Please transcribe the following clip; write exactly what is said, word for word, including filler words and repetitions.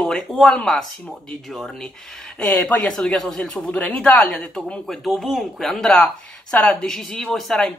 Ore o al massimo di giorni. Eh, poi gli è stato chiesto se il suo futuro è in Italia, ha detto comunque dovunque andrà sarà decisivo e sarà importante.